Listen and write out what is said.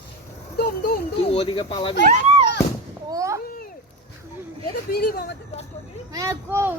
দুম দুম দুম। তুই ওদিকে পালাবি। ও এটা বিড়ি বাবাতে। হ্যাঁ, কো।